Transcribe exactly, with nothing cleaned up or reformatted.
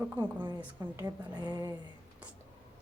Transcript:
కుంకుమ వేసుకుంటే భలే.